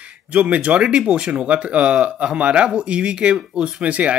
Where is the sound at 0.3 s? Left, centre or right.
Right.